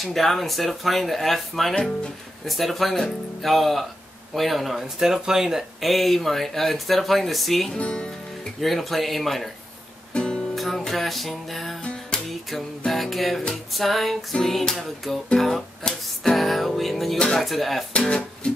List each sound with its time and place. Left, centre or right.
0.0 s speech: centre
7.7 s music: centre
8.5 s speech: centre
10.1 s music: centre
10.5 s music: centre
12.3 s speech: centre
14.3 s music: centre
15.3 s speech: centre
18.0 s speech: centre